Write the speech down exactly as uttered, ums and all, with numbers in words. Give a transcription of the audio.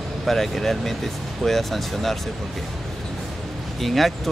Para que realmente pueda sancionarse, porque en acto